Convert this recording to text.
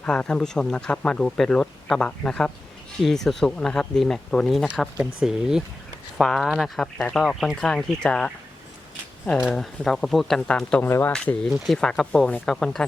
พาท่านผู้ชมนะครับ มาดูเป็นรถกระบะนะครับ Isuzu นะครับ D-Max ตัวนี้นะครับเป็นสีฟ้านะครับ แต่ก็ค่อนข้างที่จะ เราก็พูดกันตามตรงเลยว่าสีที่ฝากระโปรงเนี่ยก็ค่อนข้าง